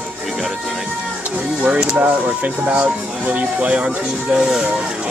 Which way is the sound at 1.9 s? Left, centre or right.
Right.